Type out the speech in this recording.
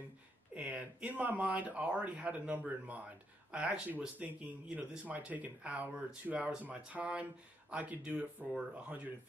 And in my mind, I already had a number in mind. I actually was thinking, you know, this might take an hour, 2 hours of my time. I could do it for $150.